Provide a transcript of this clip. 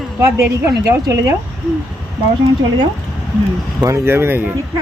তো আর দেরি কেন, যাও চলে যাও, বাবার সঙ্গে চলে যাও। ওখানে যাবি নাকি?